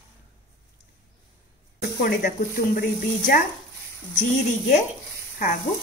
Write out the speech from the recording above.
ಹುರ್ಕೊಂಡಿದ್ದ ಕೊತ್ತಂಬರಿ ಬೀಜ, ಜೀರಿಗೆ ಹಾಗೂ.